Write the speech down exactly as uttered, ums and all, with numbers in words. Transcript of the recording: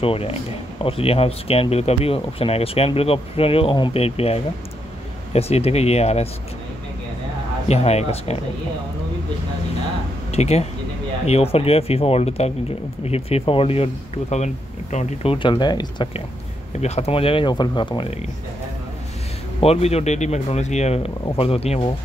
हो जाएंगे। और यहाँ स्कैन बिल का भी ऑप्शन आएगा। स्कैन बिल का ऑप्शन जो होम पेज पे आएगा, जैसे ये देखिए ये आ रहा है, यहाँ आएगा स्कैन बिल का, ठीक है। ये ऑफ़र जो है फीफा वर्ल्ड तक, जो फीफा वर्ल्ड जो two thousand twenty two चल रहा है इस तक है, ये भी ख़त्म हो जाएगा, ये ऑफ़र भी ख़त्म हो जाएगी। और भी जो डेली मैकडोनल्ड्स की ऑफ़र्स होती हैं वो।